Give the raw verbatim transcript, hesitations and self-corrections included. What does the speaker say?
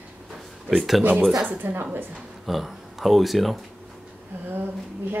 Wait, turn upwards. When it starts to turn upwards. Uh, how old is he now? Uh, we have.